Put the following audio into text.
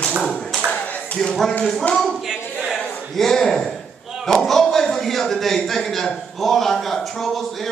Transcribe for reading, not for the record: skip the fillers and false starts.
Glory. He'll bring you through. Yeah. Don't go away from here today thinking that, Lord, I got troubles.